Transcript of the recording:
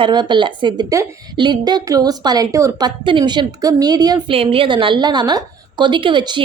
கருவேப்பிலை சேர்த்துட்டு லிட்டை க்ளோஸ் பண்ணிட்டு ஒரு 10 நிமிஷத்துக்கு மீடியம் ஃப்ளேம்லேயே அதை நல்லா நம்ம கொதிக்க வச்சு.